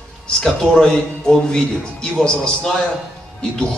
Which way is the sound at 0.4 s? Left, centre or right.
Centre.